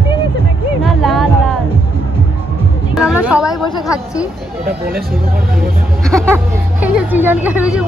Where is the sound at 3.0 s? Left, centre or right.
Centre.